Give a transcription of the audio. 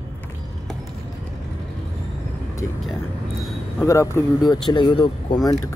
ठीक है, अगर आपको वीडियो अच्छी लगी हो तो कमेंट।